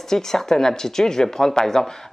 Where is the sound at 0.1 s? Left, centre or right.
Centre.